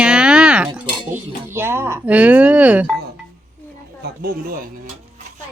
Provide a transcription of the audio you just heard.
ย่า แม่ถั่วปุ๊นะ ย่า เออ ผักบุ้งด้วยนะฮะ